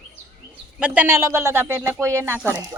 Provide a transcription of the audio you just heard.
બધાને અલગ અલગ આપે એટલે કોઈ એ ના કરે.